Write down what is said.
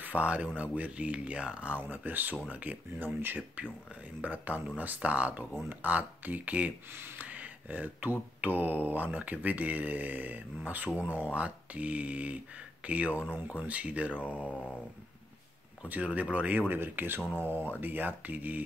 Fare una guerriglia a una persona che non c'è più, imbrattando una statua con atti che tutto hanno a che vedere, ma sono atti che io non considero deplorevoli, perché sono degli atti di